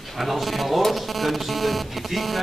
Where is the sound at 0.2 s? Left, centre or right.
Centre.